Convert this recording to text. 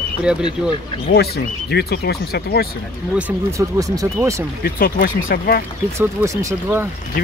Приобретет. 8 988 8 988 582 582.